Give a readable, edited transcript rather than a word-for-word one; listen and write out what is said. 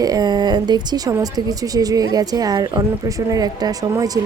দেখছি সমস্ত কিছু শেষ হয়ে গেছে। আর অন্নপ্রাশনের একটা সময় ছিল।